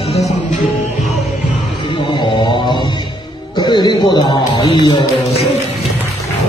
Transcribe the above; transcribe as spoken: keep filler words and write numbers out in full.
再上去，哦，可不有练过的啊，哎呦。